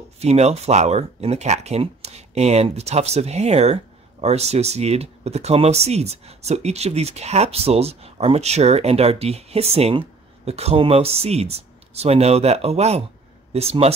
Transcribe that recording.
Female flower in the catkin, and the tufts of hair are associated with the comose seeds. So each of these capsules are mature and are dehiscing the comose seeds. So I know that, oh wow, this must